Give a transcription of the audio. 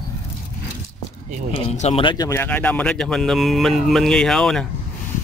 សំរិចម្យ៉ាងឯដាំម្រេចមិនងាយហៅណា។